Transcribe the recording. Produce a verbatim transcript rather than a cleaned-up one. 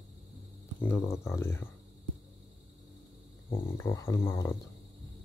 نضغط عليها ونروح على المعرض.